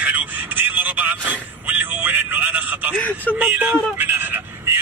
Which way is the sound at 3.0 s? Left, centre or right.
Left.